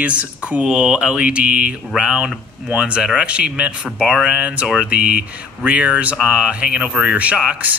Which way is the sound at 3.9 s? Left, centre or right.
Centre.